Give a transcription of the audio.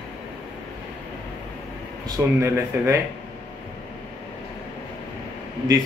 Es un LCD.